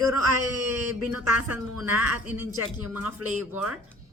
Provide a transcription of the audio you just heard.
Siguro ay binutasan muna at in-inject yung mga flavor.